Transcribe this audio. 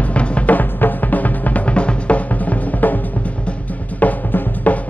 (no speech)